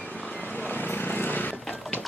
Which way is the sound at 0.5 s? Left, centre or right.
Left.